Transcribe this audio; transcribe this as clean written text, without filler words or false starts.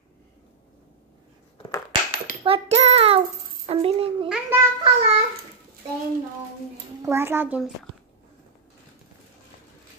Wadaw, ambil ini. Anda kalah. Keluar lagi misalnya.